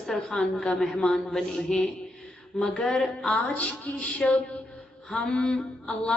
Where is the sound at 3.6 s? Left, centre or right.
Left.